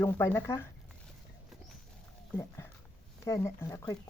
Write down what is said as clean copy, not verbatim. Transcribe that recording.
ลงไปนะคะ เนี่ย แค่นี้แล้วค่อย